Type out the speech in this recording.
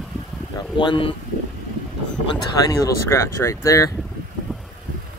Got one tiny little scratch right there.